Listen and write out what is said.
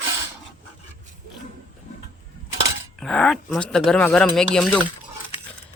હા, મસ્ત ગરમા ગરમ મેગી સમજો.